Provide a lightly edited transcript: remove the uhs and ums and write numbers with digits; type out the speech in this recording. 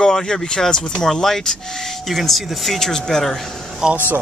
Go out here because with more light, you can see the features better also.